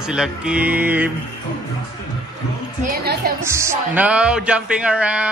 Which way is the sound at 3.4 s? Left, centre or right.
Centre.